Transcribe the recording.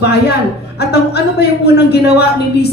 Bayan. At ano ba yung unang ginawa ni Liza?